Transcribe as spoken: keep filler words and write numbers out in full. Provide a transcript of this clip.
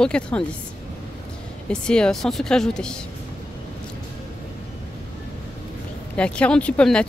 quatre-vingt-dix. Et c'est euh, sans sucre ajouté. Il y a quarante-huit pommes nature.